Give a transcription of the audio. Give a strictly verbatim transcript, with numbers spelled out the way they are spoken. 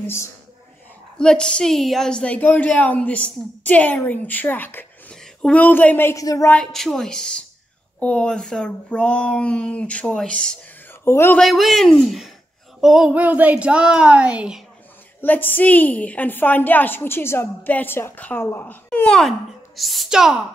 Let's see as they go down this daring track. Will they make the right choice or the wrong choice? Will they win or will they die? Let's see and find out which is a better color. One, start.